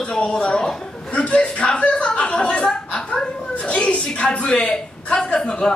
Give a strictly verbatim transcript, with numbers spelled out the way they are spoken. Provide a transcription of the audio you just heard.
情報だろ。吹石一恵さんの情報。あ、和江さん。当たり前だ。吹石一恵、数々のドラマ。